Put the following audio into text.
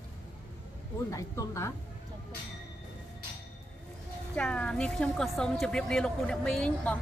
អូយដៃទុំតាចានេះខ្ញុំក៏សូមជម្រាបលាលោកពូអ្នកមីងបង។